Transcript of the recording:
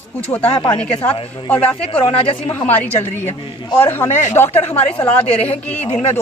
कुछ होता है पानी के साथ। और वैसे कोरोना जैसी महामारी चल रही है और हमें डॉक्टर हमारी सलाह दे रहे हैं कि दिन में दो।